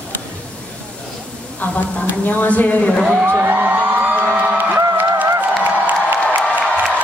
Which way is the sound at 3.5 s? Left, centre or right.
Right.